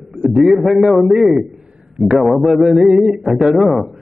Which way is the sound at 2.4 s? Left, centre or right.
Centre.